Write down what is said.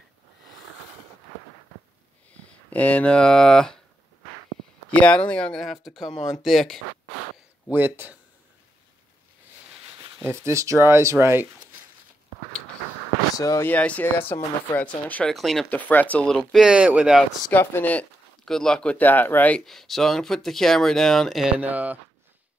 And yeah, I don't think I'm going to have to come on thick with if this dries right. So yeah, I see I got some on the frets. I'm going to try to clean up the frets a little bit without scuffing it. Good luck with that, right? So I'm going to put the camera down and